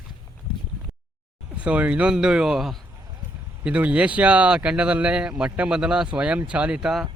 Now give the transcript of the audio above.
So ಇನ್ನೊಂದು, ಇದು Asia ಖಂಡದಲ್ಲೇ ಮೊಟ್ಟ ಮೊದಲ ಸ್ವಯಂ ಚಾಲಿತ.